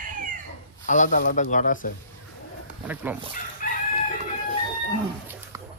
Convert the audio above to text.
আলাদা আলাদা ঘর আছে। অনেক লম্বা।